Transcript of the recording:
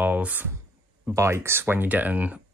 Of bikes when you're getting